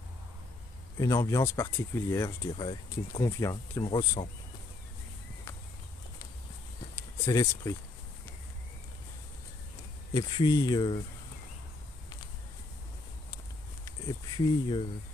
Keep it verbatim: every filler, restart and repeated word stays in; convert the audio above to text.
Une ambiance particulière, je dirais, qui me convient, qui me ressemble. C'est l'esprit. Et puis, euh, et puis, euh,